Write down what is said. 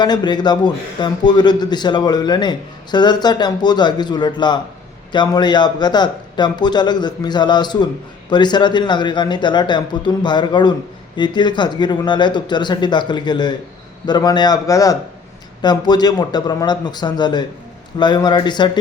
Break दाबून tempo विरुद्ध दिशेला वळविल्याने सदरचा टेम्पो जागीच उलटला. त्यामुळे या अपघातात टेम्पो चालक जखमी झाला असून परिसरातील नागरिकांनी त्याला टेम्पोतून बाहेर काढून येथील खाजगी रुग्णालयात उपचारासाठी दाखल केलं आहे. दरम्यान या अपघातात टेम्पोचे मोठ्या प्रमाणात नुकसान झालं आहे. लाईव्ह मराठीसाठी.